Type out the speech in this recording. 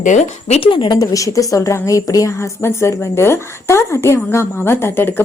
வீட்டுல நடந்த விஷயத்த சொல்றாங்க. இப்படி என் ஹஸ்பண்ட் சார் வந்து தாராத்தி அவங்க அம்மாவை தத்தெடுக்க.